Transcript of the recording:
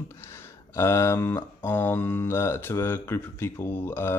On to a group of people.